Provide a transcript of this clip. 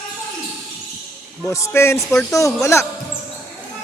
Boss Spence for 2. Wala.